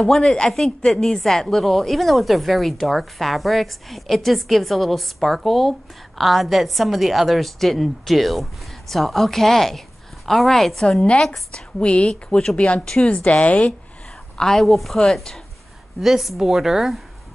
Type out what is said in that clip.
I think that needs that little, even though they're very dark fabrics, it just gives a little sparkle that some of the others didn't do. So, okay. All right. So next week, which will be on Tuesday, I will put this border.